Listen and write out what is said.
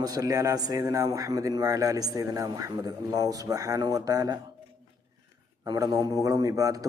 സല്ലി അലാ സയ്യിദിനാ മുഹമ്മദിൻ വഅലാ അലി സയ്യിദിനാ മുഹമ്മദ്. അല്ലാഹു സുബ്ഹാനഹു വതആല നമ്മുടെ നോമ്പുകളും ഇബാദത്ത്.